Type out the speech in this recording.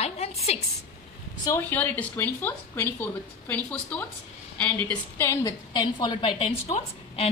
And 6. So here it is 24, 24 with 24 stones, and it is 10 with 10 followed by 10 stones, and